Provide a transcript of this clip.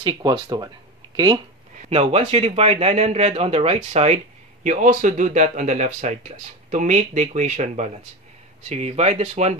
Equals to 1. Okay? Now, once you divide 900 on the right side, you also do that on the left side, class, to make the equation balance. So you divide this one.